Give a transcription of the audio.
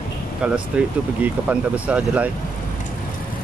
Kalau straight tu pergi ke Pantai Besar Jelai.